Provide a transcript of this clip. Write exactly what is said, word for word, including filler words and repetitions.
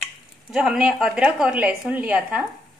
जो हमने अदरक और लहसुन लिया था।